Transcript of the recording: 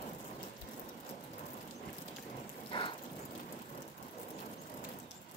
No.